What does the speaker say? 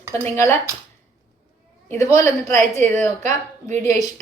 അപ്പം നിങ്ങൾ ഇതുപോലൊന്ന് ട്രൈ ചെയ്ത് നോക്കാം. വീഡിയോ ഇഷ്ടം.